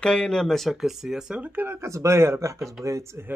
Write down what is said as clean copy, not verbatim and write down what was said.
كاينه مشاكل سياسية، ولكن كتبغي يربح، كتبغي يتأهل.